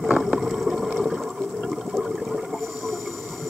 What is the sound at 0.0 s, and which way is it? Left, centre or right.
Boat, centre.